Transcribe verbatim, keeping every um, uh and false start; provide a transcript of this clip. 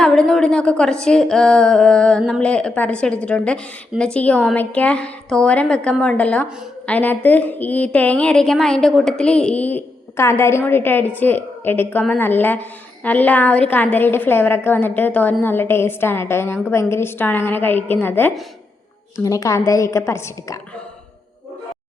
അവിടുന്ന് ഇവിടുന്നൊക്കെ കുറച്ച് നമ്മൾ പറിച്ചെടുത്തിട്ടുണ്ട്. എന്നുവെച്ചാൽ ഈ ഓമയ്ക്ക തോരൻ വെക്കുമ്പോൾ ഉണ്ടല്ലോ, അതിനകത്ത് ഈ തേങ്ങ അരയ്ക്കുമ്പോൾ അതിന്റെ കൂട്ടത്തിൽ ഈ കാന്താരിയും കൂടി ഇട്ട് അടിച്ച് എടുക്കുമ്പോൾ നല്ല നല്ല ആ ഒരു കാന്താരിയുടെ ഫ്ലേവറൊക്കെ വന്നിട്ട് തോരൻ നല്ല ടേസ്റ്റാണ് കേട്ടോ. ഞങ്ങൾക്ക് ഭയങ്കര ഇഷ്ടമാണ് അങ്ങനെ കഴിക്കുന്നത്. അങ്ങനെ കാന്താരിയൊക്കെ പറിച്ചെടുക്കാം.